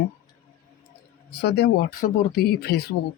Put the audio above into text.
सध्या व्हॉट्सअपवरती, फेसबुक.